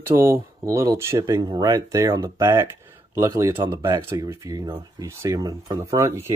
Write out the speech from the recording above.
Little chipping right there on the back. Luckily, it's on the back, so if you see them from the front, you can't.